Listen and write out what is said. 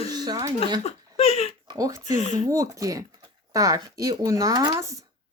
Шуршання. Ох, ці звуки. Так, і у нас.